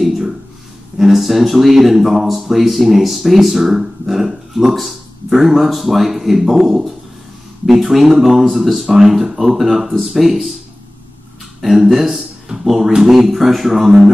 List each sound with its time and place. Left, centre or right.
0.9 s speech: centre
11.6 s speech: centre